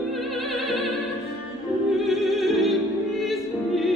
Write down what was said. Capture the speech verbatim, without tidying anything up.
(no speech)